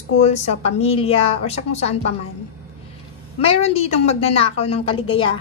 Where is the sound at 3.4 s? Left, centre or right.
Centre.